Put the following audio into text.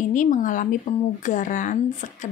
Ini mengalami pemugaran.